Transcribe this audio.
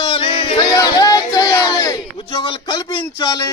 చేయాలి. ఉద్యోగాలు కల్పించాలి.